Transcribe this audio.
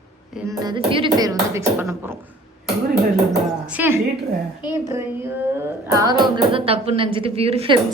என்னது, பியூரிஃபையர் வந்து ஃபிக்ஸ் பண்ண போகிறோம். சரி. ஹீட்ரு. ஐயோ, ஆர்வங்கிறத தப்புன்னு நினச்சிட்டு பியூரிஃபையர்.